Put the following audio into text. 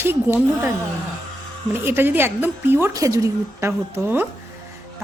সেই গন্ধটা নেই। মানে এটা যদি একদম পিওর খেজুরি গুড়টা হতো।